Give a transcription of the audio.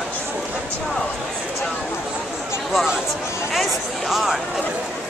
But as we are.